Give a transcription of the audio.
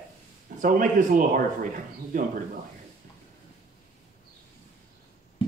So we'll make this a little harder for you. We're doing pretty well here.